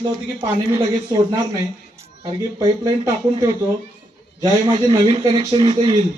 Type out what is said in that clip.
होतं की पाणी मी लगेच सोडणार नाही, कारण की पाईपलाईन टाकून ठेवतो, ज्यावेळी माझे नवीन कनेक्शन इथे येईल.